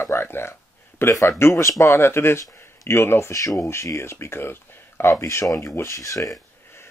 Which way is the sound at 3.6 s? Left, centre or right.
Left.